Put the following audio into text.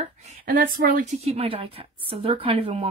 And that's where I like to keep my die cuts. So they're kind of in one